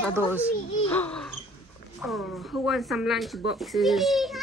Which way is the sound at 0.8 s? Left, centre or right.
Centre.